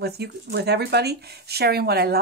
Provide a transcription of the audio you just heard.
with you, with everybody, sharing what I love.